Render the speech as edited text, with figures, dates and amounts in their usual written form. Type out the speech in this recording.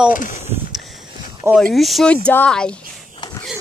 Or you should die.